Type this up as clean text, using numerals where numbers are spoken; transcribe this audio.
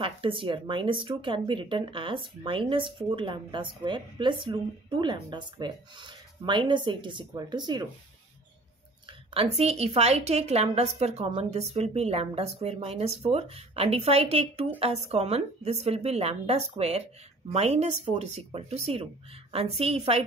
Factors here, minus 2 can be written as minus 4 lambda square plus 2 lambda square minus 8 is equal to 0. And see, if I take lambda square common, this will be lambda square minus 4. And if I take 2 as common, this will be lambda square minus 4 is equal to 0. And see, if I